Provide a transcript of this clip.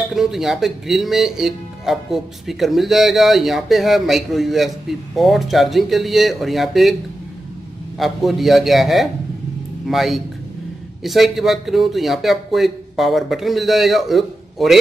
करूँ तो यहाँ पे ग्रिल में एक आपको स्पीकर मिल जाएगा। यहाँ पे है micro USB port charging के लिए और यहाँ पे एक आपको दिया गया है माइक। इस साइड की बात करूँ तो यहाँ पे आपको एक पावर बटन मिल जाएगा और एक।